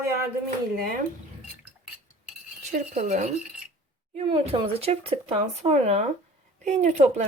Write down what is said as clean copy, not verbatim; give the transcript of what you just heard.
Yardımı ile çırpalım. Yumurtamızı çırptıktan sonra peynir toplarını